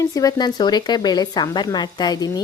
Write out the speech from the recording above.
ಇವತ್ತು ನಾನು ಸೋರೆಕಾಯಿ ಬೇಳೆ ಸಾಂಬಾರು ಮಾಡ್ತಾ ಇದ್ದೀನಿ.